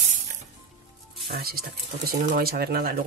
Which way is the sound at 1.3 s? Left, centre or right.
Right.